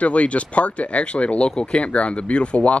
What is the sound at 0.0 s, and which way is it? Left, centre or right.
Speech, left.